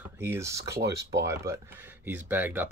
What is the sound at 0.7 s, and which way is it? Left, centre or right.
Speech, right.